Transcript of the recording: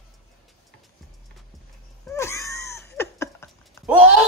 Oh!